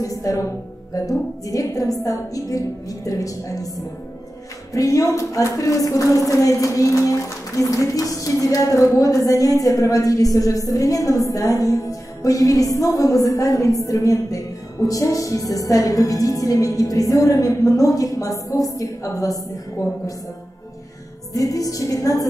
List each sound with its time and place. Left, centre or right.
0.0 s a woman's voice: left
21.3 s speech: left